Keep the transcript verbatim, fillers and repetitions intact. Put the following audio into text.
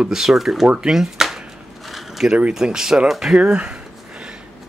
With the circuit working, get everything set up here.